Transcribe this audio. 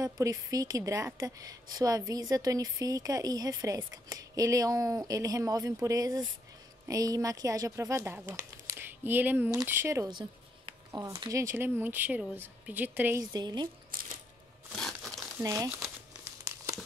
Purifica, hidrata, suaviza, tonifica e refresca. Ele remove impurezas e maquiagem à prova d'água. E ele é muito cheiroso. Ó, gente, ele é muito cheiroso. Pedi 3 dele, né?